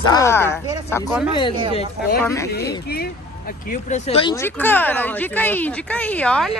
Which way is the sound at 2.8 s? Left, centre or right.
Left.